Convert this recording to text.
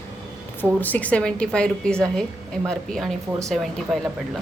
₹675 आहे MRP आणि 475ला पडला.